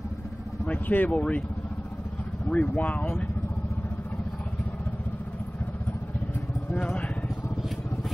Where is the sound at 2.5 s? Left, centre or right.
Left.